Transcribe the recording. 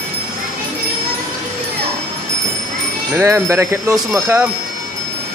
Nenem bereketli olsun bakalım.